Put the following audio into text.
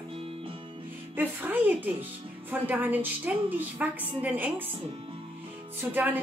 Befreie dich von deinen ständig wachsenden Ängsten, zu deinen